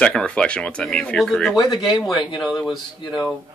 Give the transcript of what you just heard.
Second reflection, what's that mean for your career? The way the game went, there was,